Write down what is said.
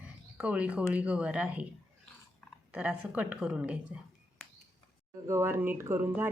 कवळी कवळी गवार आहे, तर असं कट करून घ्यायचं आहे. गवार नीट करून झाली.